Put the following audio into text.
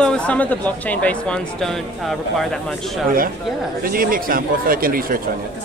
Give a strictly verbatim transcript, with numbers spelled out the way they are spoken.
Some of the blockchain-based ones don't uh, require that much. Uh, Oh yeah? Yeah. Can you give me examples so I can research on it?